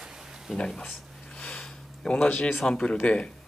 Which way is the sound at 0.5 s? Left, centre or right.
Centre.